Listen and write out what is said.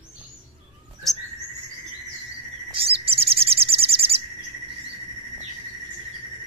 (no speech)